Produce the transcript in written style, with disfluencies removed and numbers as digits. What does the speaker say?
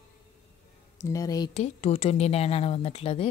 ഇതിന്റെ റേറ്റ് 229 ആണ് വന്നിട്ടുള്ളത്.